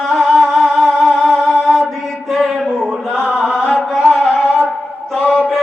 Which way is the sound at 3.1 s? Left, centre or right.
Centre.